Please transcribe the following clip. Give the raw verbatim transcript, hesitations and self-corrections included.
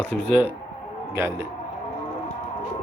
Bize geldi.